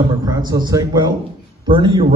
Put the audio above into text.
Democrats are saying, well, Bernie, you're